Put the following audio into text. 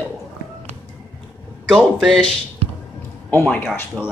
Goldfish. Oh my gosh, bro.